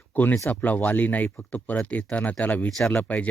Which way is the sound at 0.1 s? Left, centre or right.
Left.